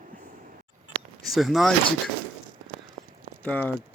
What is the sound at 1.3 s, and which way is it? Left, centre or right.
Speech, centre.